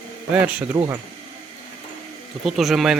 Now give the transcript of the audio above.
Перша, друга. То тут уже в мене.